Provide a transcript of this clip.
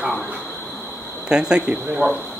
Comment. Okay, thank you.